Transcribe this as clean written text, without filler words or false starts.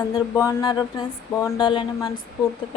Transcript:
అందరు బాగున్నారా ఫ్రెండ్స్? బాగుండాలని మనస్ఫూర్తిగా.